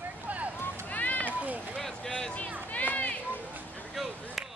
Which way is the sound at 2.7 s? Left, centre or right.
Left.